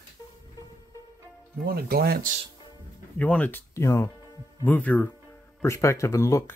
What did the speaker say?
You want to glance, you want to, move your perspective and look.